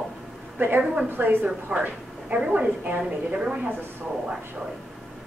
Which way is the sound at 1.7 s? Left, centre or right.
Right.